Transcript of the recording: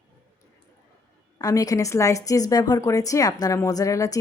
আমি এখানে slice cheese ব্যবহার করেছি, আপনারা মজারেলা।